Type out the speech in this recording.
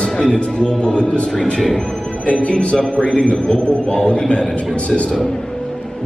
In its global industry chain and keeps upgrading the global quality management system.